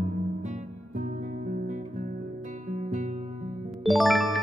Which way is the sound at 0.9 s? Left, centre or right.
Right.